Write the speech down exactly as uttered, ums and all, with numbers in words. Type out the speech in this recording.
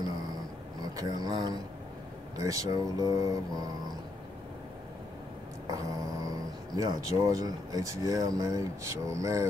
Uh, North Carolina, they showed love. Uh, uh, yeah, Georgia, A T L, man, they showed mad.